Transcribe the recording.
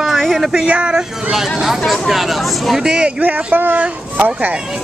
Fun hitting the piñata? You did? You have fun? Okay.